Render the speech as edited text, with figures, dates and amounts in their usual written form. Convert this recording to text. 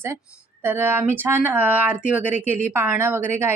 आहे. तर आम्ही छान आरती वगैरे केली, पाळणा वगैरे.